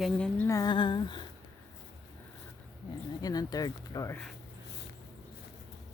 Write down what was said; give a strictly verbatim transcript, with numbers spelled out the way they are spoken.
Ganyan lang. Yan, yan ang third floor.